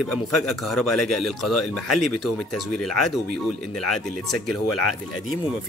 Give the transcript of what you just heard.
تبقى مفاجأة. كهربا لجأ للقضاء المحلي بتهمة تزوير العقد، وبيقول إن العقد اللي اتسجل هو العقد القديم. وما.